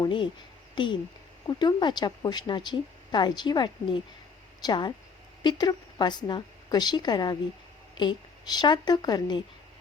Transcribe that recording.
होणे. 3. कुटुंबाच्या पोषणाची काळजी वाटणे. 4. पितृउपासना कशी करावी? 1. श्राद्ध करणे.